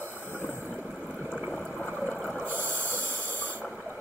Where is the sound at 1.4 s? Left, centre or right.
Centre.